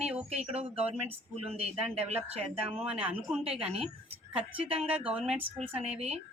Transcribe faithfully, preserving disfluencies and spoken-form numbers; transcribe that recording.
Okay, ఇక్కడ ఒక government school ఉంది, దాన్ని డెవలప్ చేద్దాము అని అనుకుంటే కానీ ఖచ్చితంగా గవర్నమెంట్ స్కూల్స్ అనేవి.